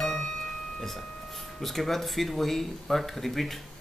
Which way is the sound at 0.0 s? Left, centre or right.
Centre.